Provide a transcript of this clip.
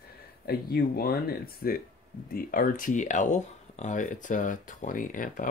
A U1, it's the RTL. It's a 20 amp hour.